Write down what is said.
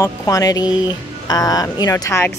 Quantity, you know, tags.